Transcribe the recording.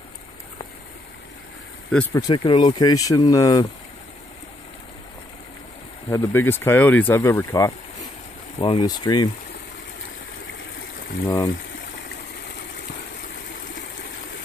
This particular location had the biggest coyotes I've ever caught along this stream. And,